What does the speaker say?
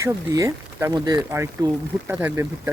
সব দিয়ে তার মধ্যে আরেকটু ভুট্টা থাকবে, ভুট্টা।